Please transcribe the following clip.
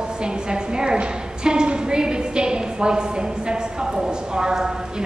Same-sex marriage tend to agree with statements like same-sex couples are,